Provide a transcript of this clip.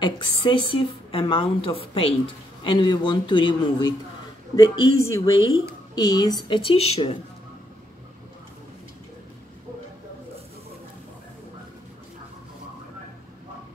Excessive amount of paint and we want to remove it. The easy way is a tissue.